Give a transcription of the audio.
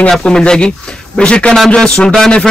आपको मिल जाएगी। बेडशीट का नाम जो है सुल्तान है।